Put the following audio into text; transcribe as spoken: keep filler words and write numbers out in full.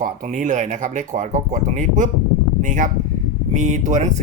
ตรงนี้เลยนะครับ record ก็กดตรงนี้ปุ๊บนี่ครับ มีตัวหนังสือ